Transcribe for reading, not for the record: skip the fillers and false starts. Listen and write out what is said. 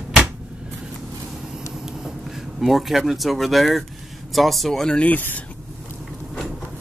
More cabinets over there. It's also underneath.